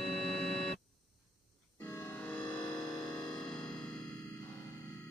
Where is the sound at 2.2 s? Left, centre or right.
Centre.